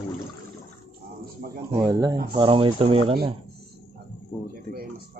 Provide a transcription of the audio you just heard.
Wala eh. Parang may tumira na. Putik.